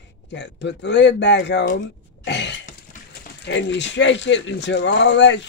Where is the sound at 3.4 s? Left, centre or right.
Left.